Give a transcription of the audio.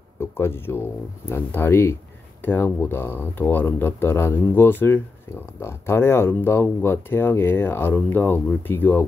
여기까지죠. 난 달이 태양보다 더 아름답다라는 것을 생각한다. 달의 아름다움과 태양의 아름다움을 비교하고.